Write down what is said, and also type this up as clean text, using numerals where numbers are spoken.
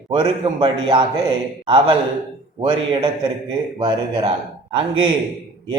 பொறுக்கும்படியாக அவள் ஒரு இடத்திற்கு வருகிறாள். அங்கு